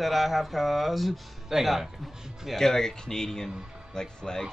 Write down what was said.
That I have caused. Thank you. No. Yeah. Get like a Canadian like flag.